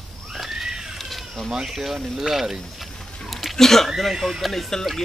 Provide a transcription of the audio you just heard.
සමාජ සේවා නිලධාරීන්. අද නම් කවුද දන්නේ ඉස්සෙල්ලා.